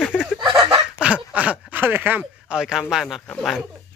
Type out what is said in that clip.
ឲ្យវាខាំឲ្យខាំបានខាំបាន។